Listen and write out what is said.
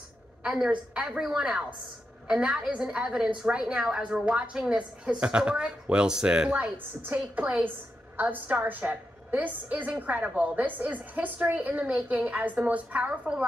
And there's everyone else. And that is in evidence right now as we're watching this historic well said flight take place of Starship. This is incredible. This is history in the making as the most powerful.